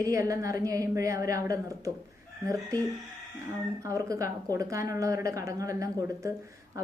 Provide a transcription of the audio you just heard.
ശരിയല്ലെന്നറിഞ്ഞു കഴിയുമ്പോഴേ അവരവിടെ നിർത്തും. നിർത്തി അവർക്ക് കൊടുക്കാനുള്ളവരുടെ കടങ്ങളെല്ലാം കൊടുത്ത്.